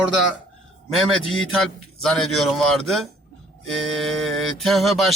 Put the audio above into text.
Orada Mehmet Yiğitalp zannediyorum vardı. TFF.